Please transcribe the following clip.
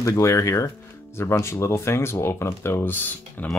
The glare here. There's a bunch of little things. We'll open up those in a moment.